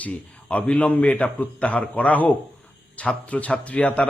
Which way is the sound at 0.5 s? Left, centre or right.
Left.